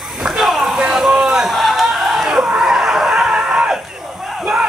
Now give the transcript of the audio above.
Cowboy!